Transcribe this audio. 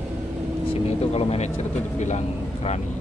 Di sini itu kalau manajer itu dibilang kerani.